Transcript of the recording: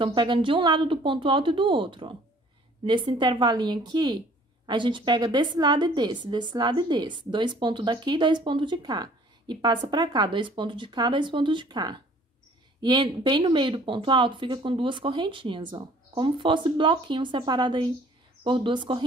Estamos pegando de um lado do ponto alto e do outro, ó. Nesse intervalinho aqui, a gente pega desse lado e desse, desse lado e desse. Dois pontos daqui, dois pontos de cá. E passa pra cá, dois pontos de cá, dois pontos de cá. E bem no meio do ponto alto, fica com duas correntinhas, ó. Como fosse bloquinho separado aí por duas correntinhas.